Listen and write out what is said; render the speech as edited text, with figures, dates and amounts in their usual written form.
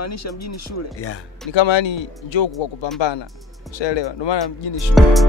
Maanisha mjini shule. Yeah. Ni kama yani njoo kwa kupambana. Ushaelewa? Ndio maana mjini shule.